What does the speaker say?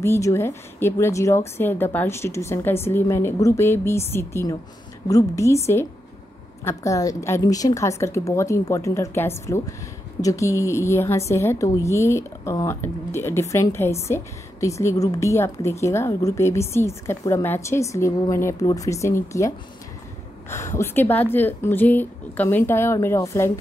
B जो है ये पूरा जीरोक्स है the park institution का, इसलिए मैंने group A B C तीनों। ग्रुप डी से आपका एडमिशन खास करके बहुत ही इंपॉर्टेंट और कैश फ्लो जो कि यहाँ से है, तो ये डिफरेंट है इससे, तो इसलिए ग्रुप डी आप देखिएगा। और group A B C इसका पूरा मैच है, इसलिए वो मैंने अपलोड फिर से नहीं किया। उसके बाद मुझे कमेंट आया और मेरे ऑफलाइन।